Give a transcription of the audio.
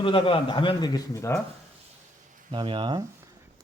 으로다가 남향 되겠습니다. 남향.